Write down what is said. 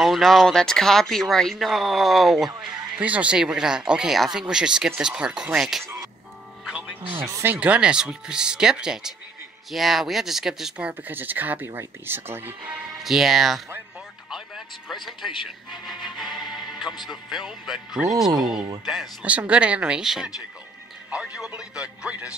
Oh no, that's copyright, no! Please don't say we're gonna... Okay, I think we should skip this part quick. Oh, thank goodness we skipped it. Yeah, we had to skip this part because it's copyright, basically. Yeah. Landmark IMAX presentation comes the film that critics call dazzling. That's some good animation. Magical, arguably the greatest.